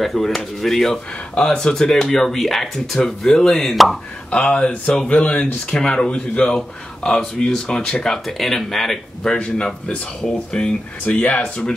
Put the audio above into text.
Back here with another video. So today we are reacting to Villain. So Villain just came out a week ago. So we're just gonna check out the animatic version of this whole thing. So yeah, so we're